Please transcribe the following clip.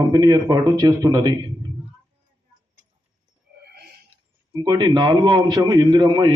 పంపిణీ ఏర్పాటు చేస్తున్నది. ఇంకోటి నాలుగో అంశము ఇందిరమ్మ.